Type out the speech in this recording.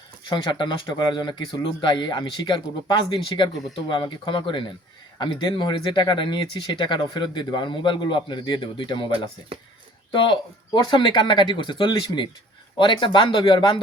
সংসারটা নষ্ট করার জন্য কিছু লোক দাঁড়িয়ে আমি স্বীকার করবো, 5 দিন স্বীকার করবো, তবু আমাকে ক্ষমা করে নেন। আমি দেনমোহরে যে টাকাটা নিয়েছি সেই টাকাটাও ফেরত দিয়ে দেবো, আমার মোবাইলগুলো আপনারা দিয়ে দেবো, 2টা মোবাইল আছে। তো ওর সামনে কান্নাকাটি করছে 40 মিনিট। ওর একটা বান্ধবী, ওর বান্ধবী।